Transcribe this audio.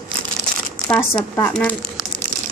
88蚊。